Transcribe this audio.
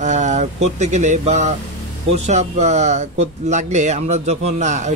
করতে গেলে বা প্রস্রাব লাগলে আমরা যখন।